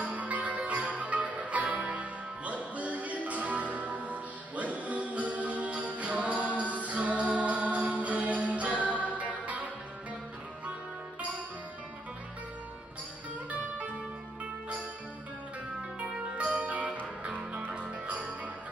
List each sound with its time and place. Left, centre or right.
0.0 s music: right
16.0 s music: right
16.6 s music: right